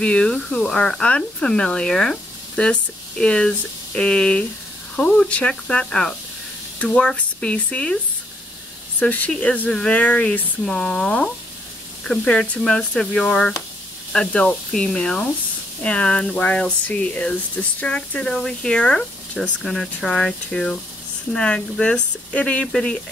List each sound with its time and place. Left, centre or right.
0.0 s speech: centre
9.0 s speech: left